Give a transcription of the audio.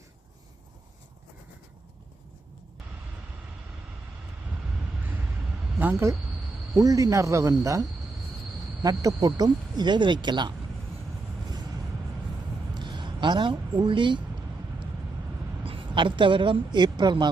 நாங்கள் உள்ளி நடுறதென்றால் நட்டு போட்டும் இதை விதைக்கலாம். ஆனால் உள்ளி அடுத்த வருடம் ஏப்ரல் மாதம்.